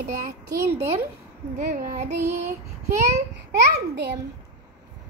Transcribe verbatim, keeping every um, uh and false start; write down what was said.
Kin dem, the hair rag them.